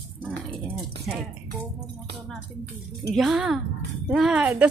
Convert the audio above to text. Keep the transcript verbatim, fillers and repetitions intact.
Not yet. Take. Go home also nothing to do. Yeah. Yeah.